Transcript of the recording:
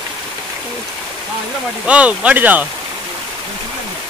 ஓ மாட்டிச்சா?